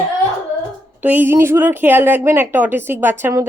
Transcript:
তো এই জিনিসগুলোর খেয়াল রাখবেন একটা অটিস্টিক বাচ্চার মধ্যে।